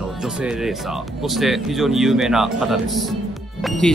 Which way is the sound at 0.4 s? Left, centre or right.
Centre.